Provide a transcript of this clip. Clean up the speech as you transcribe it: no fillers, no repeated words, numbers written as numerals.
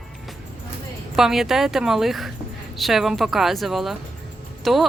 Пам'ятаєте малих, що я вам показувала? То